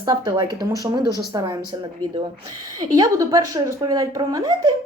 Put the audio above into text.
Ставте лайки, тому що ми дуже стараємося над відео. І я буду першою розповідати про монети.